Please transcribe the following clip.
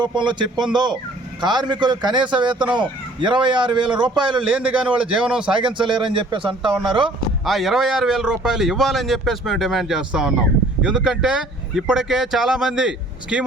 రూపంలో చెప్పుందో కార్మికులు కనీస వేతనం 26,000 రూపాయలు లేనిది కానీ వాళ్ళ జీవనం సాగించలేరని చెప్పేసి అంటా ఉన్నారు. ఆ 26,000 రూపాయలు ఇవ్వాలని చెప్పేసి మేము డిమాండ్ చేస్తూ ఉన్నాం. ఎందుకంటే ఇప్పటికే చాలామంది స్కీమ్.